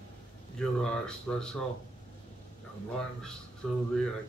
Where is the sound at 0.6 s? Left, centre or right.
Centre.